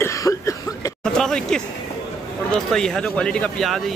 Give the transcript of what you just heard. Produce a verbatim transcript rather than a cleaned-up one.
सत्रह सौ इक्कीस। और दोस्तों यह जो क्वालिटी का प्याज है।